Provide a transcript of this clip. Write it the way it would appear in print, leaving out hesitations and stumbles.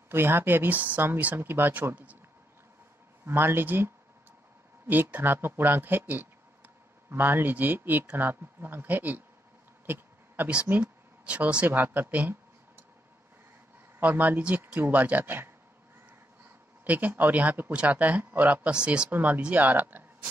तो यहाँ पे अभी सम विषम की बात छोड़ दीजिए। मान लीजिए एक धनात्मक पूर्णांक है ए, मान लीजिए एक धनात्मक पूर्णांक है ए, ठीक। अब इसमें 6 से भाग करते हैं और मान लीजिए क्यू बार जाता है, ठीक है, और यहाँ पे कुछ आता है और आपका शेषफल मान लीजिए आर आता है।